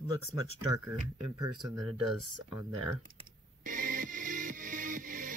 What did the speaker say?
Looks much darker in person than it does on there.